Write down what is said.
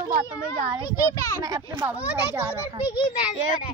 बातों में जा रहे थे, मैं अपने बाबा के साथ जा रहा था। ये।